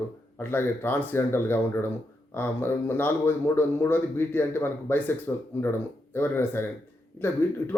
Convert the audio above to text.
అట్లాగే ట్రాన్స్జెండర్గా ఉండడము, నాలుగోది మూడోది బీటీ అంటే మనకు బైసెక్సువల్ ఉండడము ఎవరైనా సరే. ఇట్లా.